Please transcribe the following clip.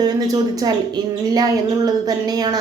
എന്ന് ചോദിച്ചാൽ ഇല്ല എന്നുള്ളത് തന്നെയാണ്.